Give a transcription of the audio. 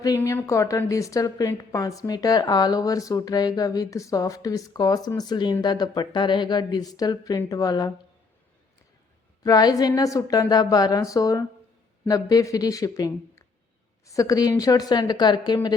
Premium cotton digital print 5 metre all over suit رہے گا، with soft viscose muslin دا دوپٹہ رہے گا ڈیجیٹل پرنٹ والا۔ پرائس ایہناں سوٹاں دا 1290، free shipping. Screen shot send کر کے میرے۔